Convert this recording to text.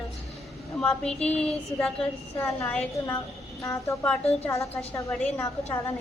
మా PT Sudhakar sir Naik నాతో పాటు చాలా కష్టపడి నాకు చాలా.